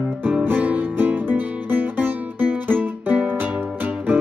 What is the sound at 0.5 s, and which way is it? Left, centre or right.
Music, right.